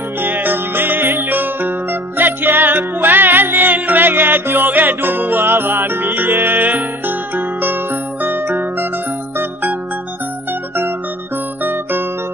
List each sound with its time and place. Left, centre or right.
0.2 s music: right
11.6 s music: right